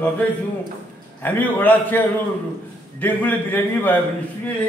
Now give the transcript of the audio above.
गर्दैछौँ। हामी वडाध्यक्षहरू डेङ्गुले बिरामी भयो भने सुनिरहेको।